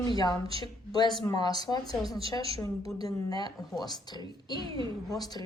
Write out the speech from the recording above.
Ямчик без масла, це означає, що він буде не гострий. І гострий.